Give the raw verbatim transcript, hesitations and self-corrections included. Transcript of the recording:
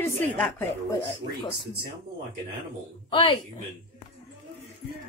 To sleep that quick. Guttural shrieks that sound more like an animal than Oi. a human.